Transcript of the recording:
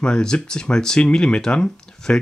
x 70 x 10 mm fällt